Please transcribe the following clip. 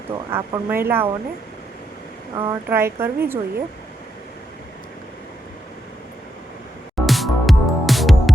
તો આ પણ મહિલાઓને ટ્રાય કરવી જોઈએ.